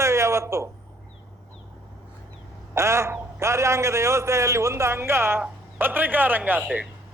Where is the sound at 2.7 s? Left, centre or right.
Right.